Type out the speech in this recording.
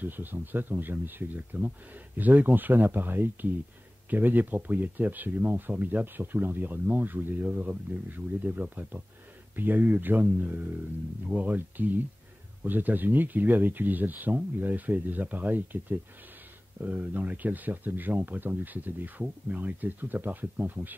Ou 67, on n'a jamais su exactement. Ils avaient construit un appareil qui avait des propriétés absolument formidables sur tout l'environnement. Je vous les développerai pas. Puis il y a eu John Worrell Keely aux États-Unis qui lui avait utilisé le son. Il avait fait des appareils qui étaient dans lesquels certains gens ont prétendu que c'était des faux, mais ont été tout à parfaitement fonctionnels.